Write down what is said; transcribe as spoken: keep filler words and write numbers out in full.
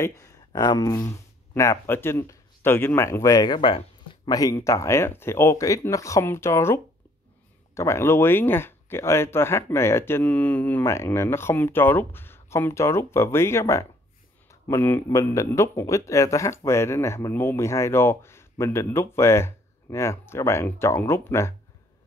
Um, nạp ở trên từ trên mạng về các bạn. Mà hiện tại á, thì ô ca ích nó không cho rút. Các bạn lưu ý nha, cái e tê hát này ở trên mạng này nó không cho rút, không cho rút vào ví các bạn. Mình mình định rút một ít e tê hát về đây nè, mình mua mười hai đô, mình định rút về nha. Các bạn chọn rút nè.